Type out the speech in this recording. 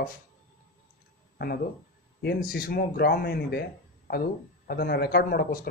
ಅನ್ನೋದು ಏನು ಸಿಸ್ಮೋಗ್ರಾಮ್ ಏನಿದೆ ಅದು ಅದನ್ನು ರೆಕಾರ್ಡ್ ಮಾಡೋಕ್ಕೋಸ್ಕರ.